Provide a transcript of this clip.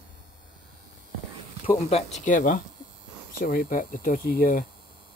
Put them back together. Sorry about the dodgy.